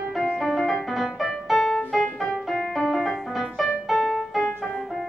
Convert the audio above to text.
(no speech)